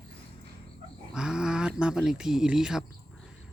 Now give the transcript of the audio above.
มาบ้านเลขที่อีหลีครับ